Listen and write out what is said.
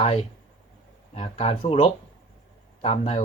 ย การสู้รบ ตามแนว